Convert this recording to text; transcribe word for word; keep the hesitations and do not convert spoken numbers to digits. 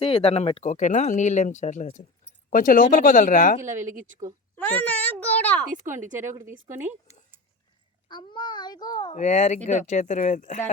దండం పెట్టుకో, ఓకేనా? నీళ్ళేం చల్లదు, కొంచెం లోపలికి వదలరా. ఇలా వెలిగించుకో. తీసుకోండి, చెరొకటి తీసుకొని. Very good Chaturved.